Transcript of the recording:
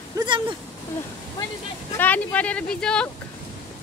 लु जाऊँ ल। पानी परेर बिजोक।